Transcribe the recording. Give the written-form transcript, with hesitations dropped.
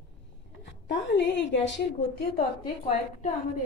তাহলে এই গ্যাসের গতীয় তত্ত্বে কয়েকটা আমাদের।